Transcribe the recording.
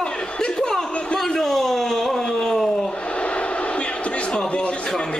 Di qua! Ma no! Ma porca.